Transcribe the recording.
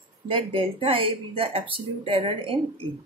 Let delta A be the absolute error in A.